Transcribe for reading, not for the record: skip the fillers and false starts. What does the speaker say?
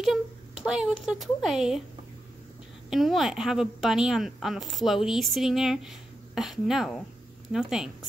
Can play with the toy. And what, have a bunny on a floaty sitting there? No. No thanks.